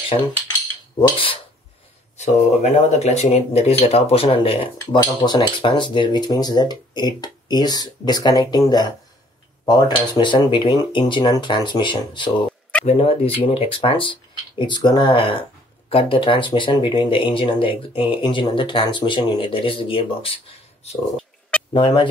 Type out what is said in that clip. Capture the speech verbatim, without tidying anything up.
Works. So whenever the clutch unit, that is the top portion and the bottom portion, expands, which means that it is disconnecting the power transmission between engine and transmission. So whenever this unit expands, it's gonna cut the transmission between the engine and the engine and the transmission unit, that is the gearbox. So now imagine.